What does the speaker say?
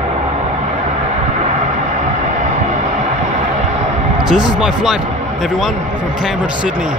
So this is my flight, everyone, from Canberra to Sydney.